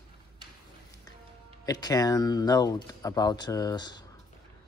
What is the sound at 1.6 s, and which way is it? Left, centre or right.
Speech, centre.